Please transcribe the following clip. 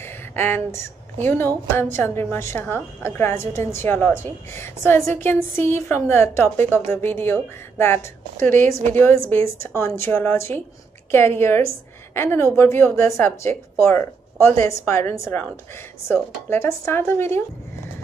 And you know, I'm Chandrima Shaha, a graduate in geology. So as you can see from the topic of the video, that today's video is based on geology, careers, and an overview of the subject for all the aspirants around. So let us start the video.